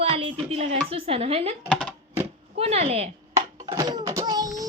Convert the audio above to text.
आली ती तिला काय सुसाना आहे ना? कोण आले?